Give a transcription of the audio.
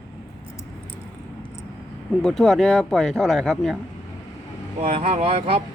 หลวงปู่ทวดเนี่ยปล่อยเท่าไหร่ครับเนี่ย ปล่อย500ครับ